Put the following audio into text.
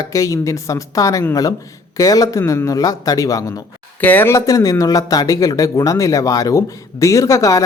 വടക്കേ ഇന്ത്യൻ സംസ്ഥാനങ്ങളും കേരളത്തിൽ നിന്നുള്ള തടി വാങ്ങുന്നു. കേരളത്തിൽ നിന്നുള്ള തടികളുടെ ഗുണനിലവാരവും ദീർഘകാല.